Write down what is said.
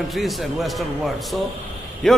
Countries and Western world. So here.